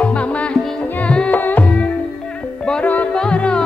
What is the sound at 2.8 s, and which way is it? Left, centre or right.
Music, left.